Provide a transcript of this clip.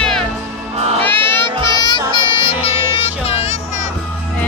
Author of salvation.